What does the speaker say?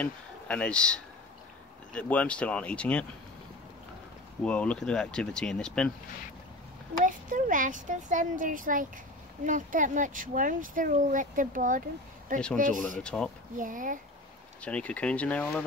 And the worms still aren't eating it. Whoa, look at the activity in this bin. With the rest of them, there's like not that much worms. They're all at the bottom. But this one's all at the top. Yeah. Is there any cocoons in there, Oliver?